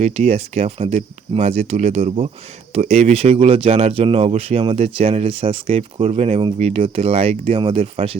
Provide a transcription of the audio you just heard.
এটি আজকে আপনাদের মাঝে তুলে ধরবো। তো এই বিষয়গুলো জানার জন্য অবশ্যই আমাদের চ্যানেলে সাবস্ক্রাইব করবেন এবং ভিডিওতে লাইক দিয়ে আমাদের পাশে।